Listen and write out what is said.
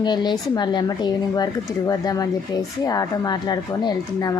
వెళ్ళేసి మళ్ళీ ఎమ్మటి ఈవినింగ్ వరకు తిరిగి వద్దామని చెప్పేసి ఆటో మాట్లాడుకొని వెళ్తున్నాం.